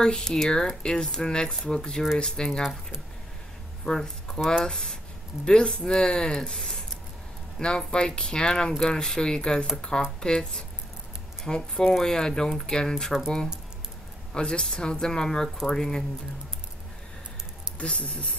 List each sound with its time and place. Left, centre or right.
0.0 s speech: centre
2.6 s speech: centre
3.8 s speech: centre
14.3 s speech: centre
17.7 s speech: left